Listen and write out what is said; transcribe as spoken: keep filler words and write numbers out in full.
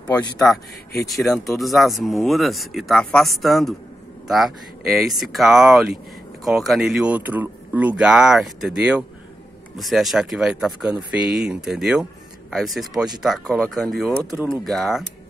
Pode estar retirando todas as mudas e tá afastando, tá? É esse caule, colocando ele em outro lugar, entendeu? Você achar que vai tá ficando feio, entendeu? Aí vocês podem estar colocando em outro lugar.